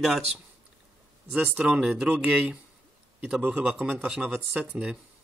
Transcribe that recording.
Widać ze strony drugiej, i to był chyba komentarz nawet setny.